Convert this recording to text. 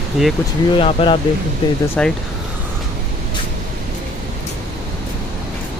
ये कुछ व्यू यहाँ पर आप देख सकते हैं इधर साइड।